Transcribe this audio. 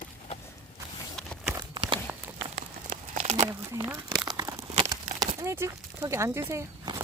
기다려보세요. 아니지, 저기 앉으세요.